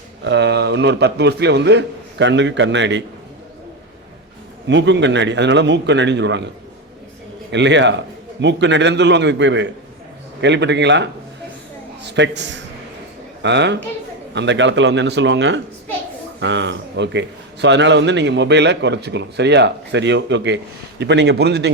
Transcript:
இன்னொரு 10 வருஷத்துல வந்து கண்ணுக்கு கண்ணாடி, மூக்கும் கண்ணாடி. அதனால மூக்கு கண்ணாடின்னு சொல்கிறாங்க இல்லையா? மூக்கு கண்ணாடி தான் சொல்லுவாங்க இதுக்கு பேர். கேள்விப்பட்டிருக்கீங்களா? ஸ்பெக்ஸ். அந்த காலத்தில் வந்து என்ன சொல்லுவாங்க? ஓகே. ஸோ அதனால் வந்து நீங்கள் மொபைலை குறைச்சிக்கணும், சரியா? சரி, ஓகே. இப்போ நீங்கள் புரிஞ்சுட்டீங்க.